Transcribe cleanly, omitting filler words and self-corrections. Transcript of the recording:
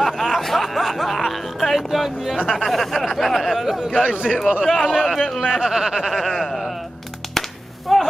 Ain't done yet. Go sit by the Got a little bit left.